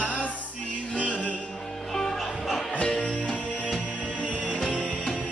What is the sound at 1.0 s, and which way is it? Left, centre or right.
Music, left.